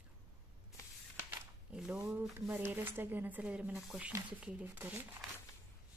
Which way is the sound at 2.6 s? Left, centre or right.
Right.